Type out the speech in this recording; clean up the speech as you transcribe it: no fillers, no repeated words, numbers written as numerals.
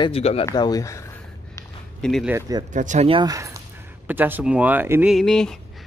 Saya juga nggak tahu ya. Ini lihat-lihat kacanya pecah semua. Ini.